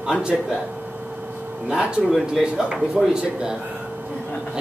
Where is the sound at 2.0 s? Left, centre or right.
Centre.